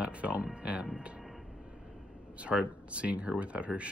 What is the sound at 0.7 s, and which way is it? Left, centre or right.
Speech, right.